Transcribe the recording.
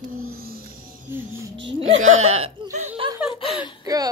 I got it. Girl.